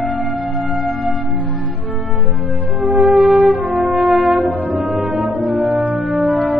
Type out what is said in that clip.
(no speech)